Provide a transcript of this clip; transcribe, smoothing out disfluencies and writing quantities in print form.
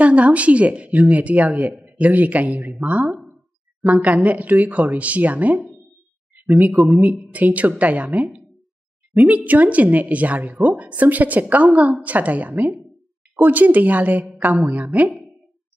ကံကောင်းရှိတဲ့လူငယ်တယောက်ရဲ့လုပ်ရည်ကိုင်ရည်တွေမှာမှန်ကန်တဲ့အတွေးခေါ်တွေရှိရမယ်။မိမိကိုမိမိထိန်းချုပ်တတ်ရမယ်။မိမိကျွမ်းကျင်တဲ့အရာတွေကိုဆုံးဖြတ်ချက်ကောင်းကောင်းချတတ်ရမယ်။ကိုကျင့်တရားလဲကောင်းမွန်ရမယ်။